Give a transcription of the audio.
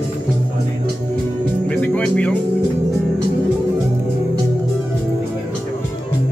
Vete con el pilón.